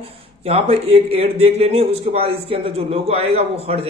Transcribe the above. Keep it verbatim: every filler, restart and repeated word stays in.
यहाँ पर एक एड देख लेनी है, उसके बाद इसके अंदर जो लोगो आएगा वो हट जाएगा।